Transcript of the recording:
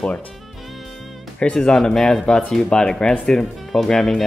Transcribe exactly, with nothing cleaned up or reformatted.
Report. Hershey's On Demand is brought to you by the Grad Student Programming.